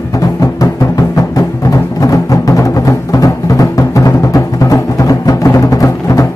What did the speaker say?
(no speech)